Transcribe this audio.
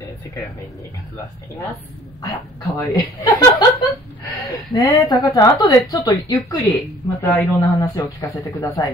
世界をメインに活動しています。あら、かわいい。ねえ、タカちゃん、後でちょっとゆっくりまたいろんな話を聞かせてください。